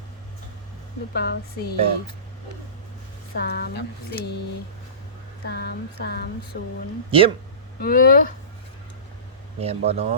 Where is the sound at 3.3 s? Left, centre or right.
Left.